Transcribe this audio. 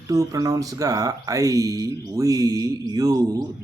ప్రొనౌన్స్గా I, we, you.